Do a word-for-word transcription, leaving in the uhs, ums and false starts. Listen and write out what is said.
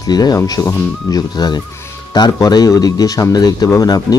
লীলায় অংশগ্রহণ যুক্ত থাকে। তারপরেই ওদিক দিয়ে সামনে দেখতে পাবেন আপনি।